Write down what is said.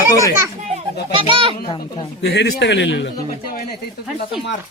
रे. हे दिसतं का लिहिलेलं?